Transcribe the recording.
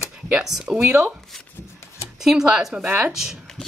Yes, Weedle, Team Plasma Badge.